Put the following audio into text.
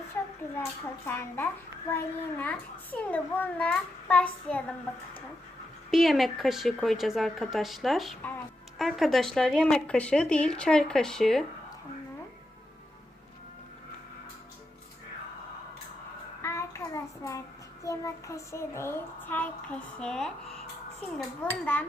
Çok güzel kokan da balina. Şimdi bununla başlayalım bakalım. Bir yemek kaşığı koyacağız arkadaşlar. Evet. Arkadaşlar, yemek kaşığı değil, çay kaşığı. Tamam. Arkadaşlar, yemek kaşığı değil, çay kaşığı. Şimdi bundan